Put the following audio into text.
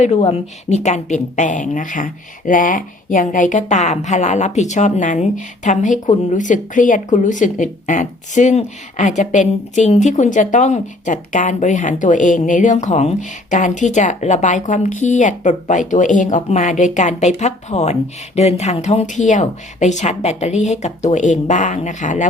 รวมมีการเปลี่ยนแปลงนะคะ และอย่างไรก็ตามภาระรับผิดชอบนั้นทำให้คุณรู้สึกเครียด คุณรู้สึกอึดอัด ซึ่งอาจจะเป็นจริงที่คุณจะต้องจัดการบริหารตัวเองในเรื่องของการที่จะระบายความเครียด ปลดปล่อยตัวเองออกมาโดยการไปพักผ่อน เดินทางท่องเที่ยว ไปชาร์จแบตเตอรี่ให้กับตัวเองบ้างนะคะแล้ว